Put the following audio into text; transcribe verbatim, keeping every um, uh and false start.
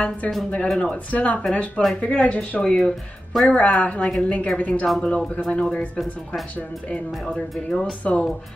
Or something, I don't know. It's still not finished, but I figured I'd just show you where we're at, and I can link everything down below because I know there's been some questions in my other videos. So.